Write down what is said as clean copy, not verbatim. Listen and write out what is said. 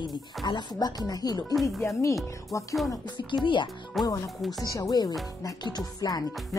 Alafu baki na hilo, ili jamii wakiwa wanakufikiria wewe, wanakuhusisha wewe na kitu fulani. Na